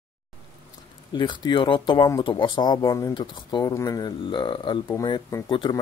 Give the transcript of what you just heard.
الاختيارات طبعا بتبقى صعبة ان انت تختار من الالبومات من كتر ما.